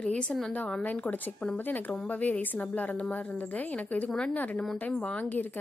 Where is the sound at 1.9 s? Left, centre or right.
Left.